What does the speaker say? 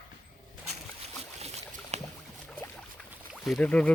Peter.